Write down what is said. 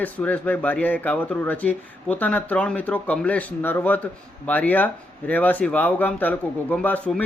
સુરેશભાઈ બારિયાએ કાવતરું રચી પોતાના ત્રણ મિત્રો કમલેશ નરવત બારિયા, રહેવાસી વાવગામ, તાલુકો ઘોઘંબા, સુમિત.